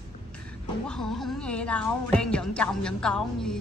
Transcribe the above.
Không có, không nghe đâu, đang giận chồng giận con gì.